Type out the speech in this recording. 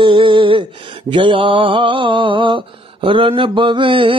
Jaya run बवे।